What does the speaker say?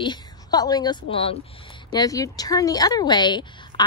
Following us along. Now, if you turn the other way,